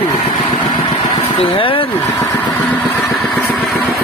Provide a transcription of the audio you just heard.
Tinghen.